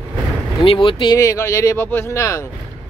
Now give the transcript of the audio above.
Ini bukti ni kalau jadi apa-apa senang.